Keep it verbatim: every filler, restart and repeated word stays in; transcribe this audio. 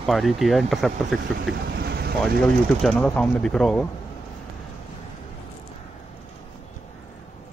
पाजी की है interceptor six fifty. पाजी का भी यूट्यूब चैनल है, सामने दिख रहा होगा।